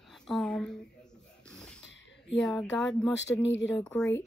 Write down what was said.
Yeah, God must have needed a great